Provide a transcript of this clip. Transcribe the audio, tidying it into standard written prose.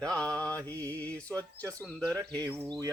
ही स्वच्छ सुंदर ठेवूया.